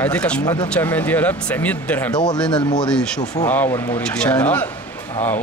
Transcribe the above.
هذه كتبقى الثمن ديالها ب 900 درهم. دور لينا الموري شوفوا. ها هو الموري ديالها، ها.